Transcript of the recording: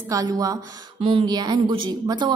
Kalua, Mongia and Gujri. मतलब।